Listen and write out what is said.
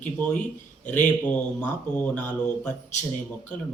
పోయి రేపో మాపో నాలో పచ్చని మొక్కలను.